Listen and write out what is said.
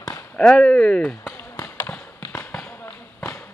Allez.